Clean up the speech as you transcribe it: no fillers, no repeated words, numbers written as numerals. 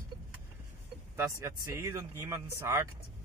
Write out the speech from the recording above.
das erzählt und jemandem sagt,